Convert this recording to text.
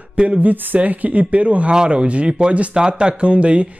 pelo Hvitserk e pelo Harald, e pode estar atacando aí.